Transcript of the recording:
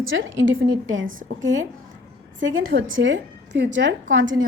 Indefinite tense. Okay, second হচ্ছে future continuous.